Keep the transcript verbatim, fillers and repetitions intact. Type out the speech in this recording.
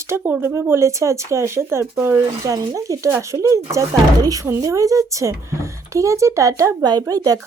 করবে বলেছে আজকে আসে, তারপর জানি না, যেটা আসলে যা তাড়াতাড়ি সন্ধে হয়ে যাচ্ছে। ঠিক আছে, tata, bye bye, দেখা।